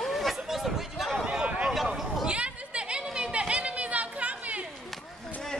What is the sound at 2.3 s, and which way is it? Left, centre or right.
Chatter, right.